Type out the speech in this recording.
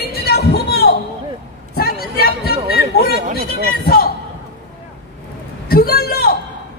민주당 후보 작은 약점들 물어뜯으면서 그걸로.